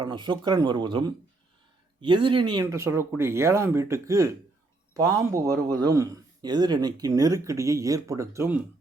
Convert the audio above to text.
சுக்கிரன் வருவதும், எதிரணி என்று சொல்லக்கூடிய ஏழாம் வீட்டுக்கு பாம்பு வருவதும் எதிரணிக்கு நெருக்கடியை ஏற்படுத்தும்.